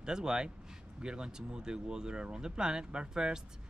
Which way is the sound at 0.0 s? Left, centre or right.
Centre.